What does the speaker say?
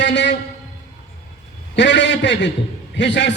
करोडो रुपये देतो. हे शासन.